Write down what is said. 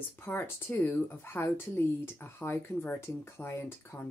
Is part two of how to lead a high converting client conversation.